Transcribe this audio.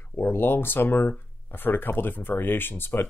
or Long Summer. I've heard a couple different variations, but